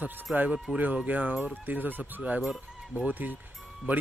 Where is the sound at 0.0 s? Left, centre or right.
Right.